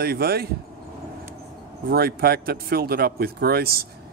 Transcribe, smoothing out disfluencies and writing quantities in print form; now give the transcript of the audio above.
Repacked it, filled it up with grease.